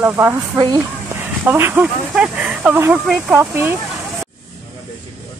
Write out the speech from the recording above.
Of our free coffee.